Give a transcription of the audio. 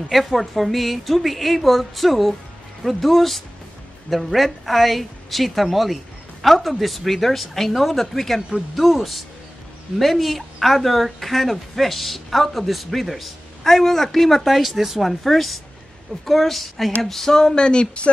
Effort for me to be able to produce the red eye Cheetah Molly. Out of these breeders, I know that we can produce many other kind of fish out of these breeders. I will acclimatize this one first. Of course, I have so many.